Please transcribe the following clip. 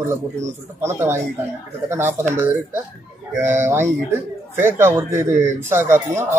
போட்டுக்கணும்னு சொல்லிட்டு பணத்தை வாங்கிக்கிட்டாங்க. கிட்டத்தட்ட 40-50 பேர்கிட்ட வாங்கிக்கிட்டு ஃபேக்காக ஒரு இது விசா காப்பியும்.